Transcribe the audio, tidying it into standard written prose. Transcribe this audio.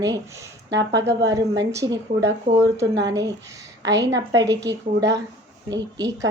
నా పగవారు మంచిని కూడా కోరుతున్నానే. అయినప్పటికీ కూడా ఈ.